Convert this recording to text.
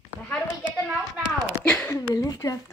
But how do we get them out now? Village.